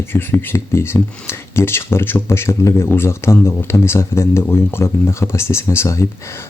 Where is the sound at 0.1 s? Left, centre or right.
Left.